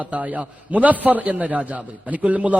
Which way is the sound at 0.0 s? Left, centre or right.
Right.